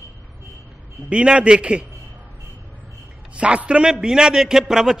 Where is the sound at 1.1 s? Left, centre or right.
Centre.